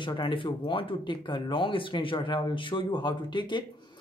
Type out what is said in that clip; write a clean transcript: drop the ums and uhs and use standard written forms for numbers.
And if you want to take a long screenshot, I will show you how to take it.